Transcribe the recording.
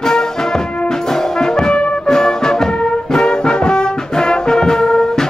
(no speech)